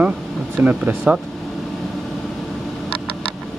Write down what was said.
Îl ține presat.